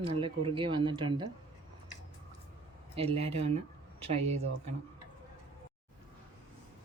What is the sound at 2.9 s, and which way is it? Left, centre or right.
Speech, centre.